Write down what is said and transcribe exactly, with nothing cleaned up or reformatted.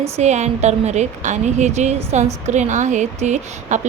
C and turmeric. आणि ही जी sunscreen आहे ती आपल्या.